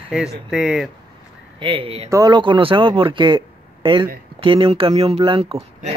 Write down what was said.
Todo lo conocemos porque él tiene un camión blanco.